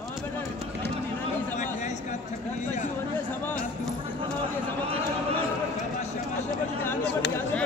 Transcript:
शाबाश।